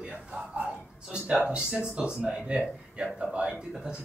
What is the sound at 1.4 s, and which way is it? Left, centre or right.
Speech, centre.